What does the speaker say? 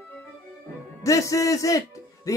This is it! The